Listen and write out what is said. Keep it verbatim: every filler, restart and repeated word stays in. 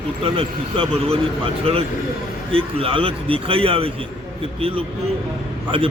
પોતાના ખિસ્સા ભરવાની પાછળ જ એક લાલચ દેખાઈ આવે છે કે તે લોકો આજે.